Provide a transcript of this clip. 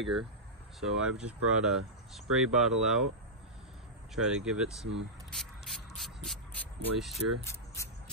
So I've just brought a spray bottle out, try to give it some moisture.